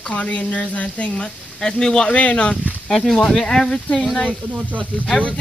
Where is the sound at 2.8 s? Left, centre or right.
Centre.